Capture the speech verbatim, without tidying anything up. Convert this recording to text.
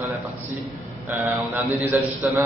Dans la partie. Euh, on a amené des ajustements.